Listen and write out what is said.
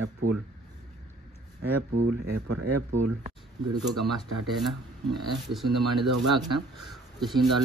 Apple, apple, A for apple. Juri ko gama start ena. Tising do mandi do hoba kana. Tising do.